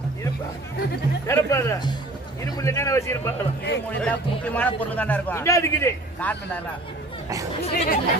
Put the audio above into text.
இருப்பா திறப்பாத இரும்புல என்ன வச்சிருப்பாங்களா? இரும்புல முக்கியமான பொருள் தான்டா இருக்கும். என்ன இருக்குது? காட்டுடா.